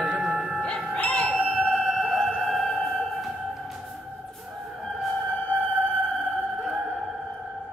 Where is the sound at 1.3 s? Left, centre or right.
Right.